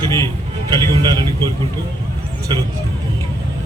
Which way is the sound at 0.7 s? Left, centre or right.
Centre.